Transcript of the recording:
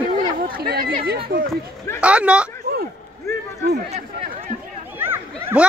Où le vôtre, il est à Villejuif ou au Puc? Ah non. Boum.